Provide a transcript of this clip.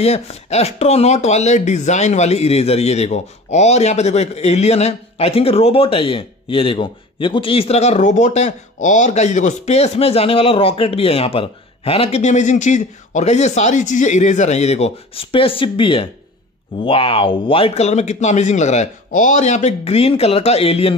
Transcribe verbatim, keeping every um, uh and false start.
ये एस्ट्रोनॉट वाले डिजाइन वाली इरेजर, ये देखो। और यहाँ पे देखो एक एलियन है, I think robot है ये। ये देखो ये कुछ इस तरह का रोबोट है। और गाइस देखो स्पेस में जाने वाला रॉकेट भी है यहाँ पर, है ना, कितनी अमेजिंग चीज। और गाइस ये सारी चीजें इरेजर हैं। ये देखो स्पेसशिप भी है, वाह, व्हाइट कलर में कितना अमेजिंग लग रहा है। और यहाँ पे ग्रीन कलर का एलियन।